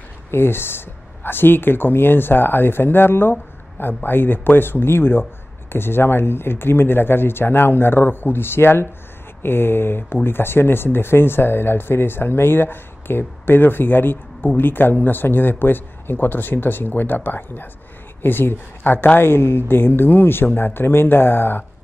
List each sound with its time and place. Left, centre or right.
0.3 s speech: left